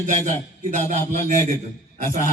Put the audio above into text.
जायचा की दादा आपल्याला न्याय देतो असा हा.